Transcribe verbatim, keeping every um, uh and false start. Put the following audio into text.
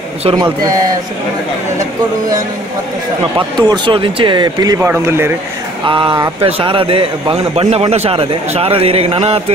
ಸುರು ಮಲ್ತದೆ? ಲೆಕ್ಕೊಡು ಪತ್ತು ವರ್ಷ. ಪತ್ತು ವರ್ಷದಿಂಚೆ ಪಿಲಿ ಪಾಡೊಂದುಲ್ಲೇರು. ಆ ಅಪ್ಪೆ ಶಾರದೆ ಬಣ್ಣ ಬಣ್ಣ ಬಣ್ಣ ಶಾರದೆ ಶಾರದೆ ಇರೆಗ್ ನನಾತ್.